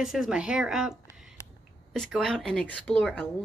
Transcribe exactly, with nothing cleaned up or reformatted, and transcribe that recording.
This is my hair up. Let's go out and explore a